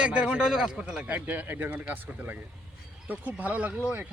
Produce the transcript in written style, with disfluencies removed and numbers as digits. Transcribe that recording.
1-1.5 ঘন্টা হলেও কাজ করতে লাগে। 1-1.5 ঘন্টা কাজ করতে লাগে। তো খুব ভালো লাগলো।